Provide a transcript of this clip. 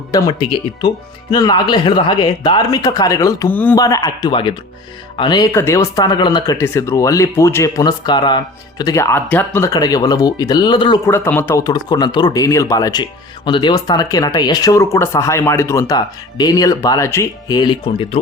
ಮಟ್ಟಿಗೆ ಇತ್ತು. ಇನ್ನು ನಾನು ಆಗಲೇ ಹೇಳಿದ ಹಾಗೆ ಧಾರ್ಮಿಕ ಕಾರ್ಯಗಳಲ್ಲಿ ತುಂಬಾನೇ ಆಕ್ಟಿವ್ ಆಗಿದ್ರು. ಅನೇಕ ದೇವಸ್ಥಾನಗಳನ್ನು ಕಟ್ಟಿಸಿದ್ರು. ಅಲ್ಲಿ ಪೂಜೆ ಪುನಸ್ಕಾರ ಜೊತೆಗೆ ಆಧ್ಯಾತ್ಮದ ಕಡೆಗೆ ಒಲವು, ಇದೆಲ್ಲದರಲ್ಲೂ ಕೂಡ ತಮ್ಮ ತಾವು ತೊಡಗಿಸ್ಕೊಂಡಂಥವ್ರು ಡೇನಿಯಲ್ ಬಾಲಾಜಿ. ಒಂದು ದೇವಸ್ಥಾನಕ್ಕೆ ನಟ ಯಶ್ ಅವರು ಕೂಡ ಸಹಾಯ ಮಾಡಿದ್ರು ಅಂತ ಡೇನಿಯಲ್ ಬಾಲಾಜಿ ಹೇಳಿಕೊಂಡಿದ್ರು.